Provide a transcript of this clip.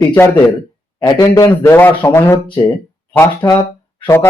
টিচারদের অ্যাটেন্ডেন্স দেওয়ার সময় হচ্ছে ফার্স্ট হাফ সকাল।